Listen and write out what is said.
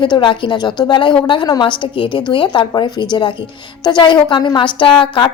ভেতর রাখি না, যত বেলায় হোক না কেন মাছটা কেটে ধুয়ে তারপরে ফ্রিজে রাখি। তো যাই হোক, আমি মাছটা।